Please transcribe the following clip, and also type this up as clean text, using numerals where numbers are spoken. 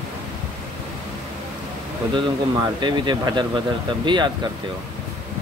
वो तो तुमको मारते भी थे भदर भदर, तब भी याद करते हो।